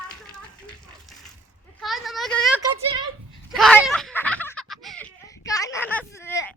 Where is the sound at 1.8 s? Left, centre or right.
Centre.